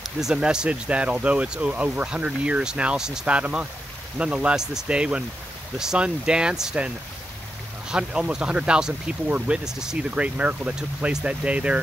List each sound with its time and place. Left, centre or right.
0.0 s speech: centre
7.9 s speech: centre